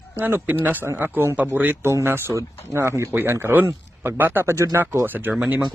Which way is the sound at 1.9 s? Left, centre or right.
Right.